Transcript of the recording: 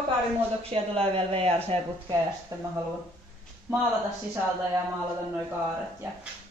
Kaarimuutoksia tulee vielä VRC-putkeen ja sitten mä haluan maalata sisältä ja maalata noi kaaret. Ja